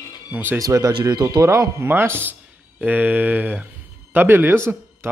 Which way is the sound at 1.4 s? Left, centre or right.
Right.